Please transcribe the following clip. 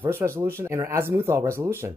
Resolution and our azimuthal resolution.